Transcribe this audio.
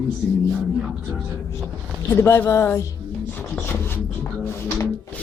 Zeminler mi yaptırdı? Hadi bay bay. 28 Şubat'ın tüm kararları.